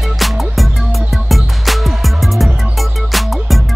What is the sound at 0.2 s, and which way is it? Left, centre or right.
Music, centre.